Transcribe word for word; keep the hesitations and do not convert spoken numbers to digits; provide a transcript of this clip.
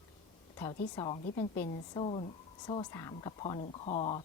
แถวที่สองที่เป็นเป็นโซ่โซ่สามกับคอหนึ่งคอ